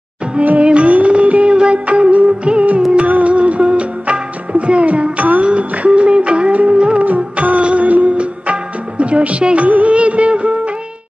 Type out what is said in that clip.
ऐ मेरे वतन के लोगों, जरा आँख में भर लो पानी, जो शहीद हुए।